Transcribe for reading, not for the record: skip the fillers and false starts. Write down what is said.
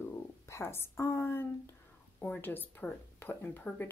Pass on or just put in purgatory.